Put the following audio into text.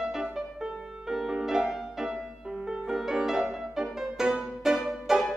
(no speech)